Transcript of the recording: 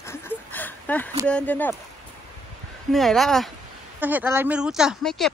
เดินจนแบบ เหนื่อยแล้วอะเห็ดอะไรไม่รู้จ้ะไม่เก็บ